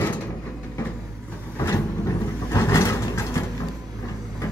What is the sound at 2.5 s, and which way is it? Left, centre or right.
Vehicle, left.